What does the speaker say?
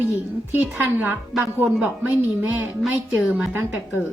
หญิงที่ท่านรัก บางคนบอกไม่มีแม่ไม่เจอมาตั้งแต่เกิด